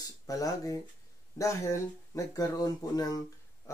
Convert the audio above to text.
Palagi dahil nagkaroon po ng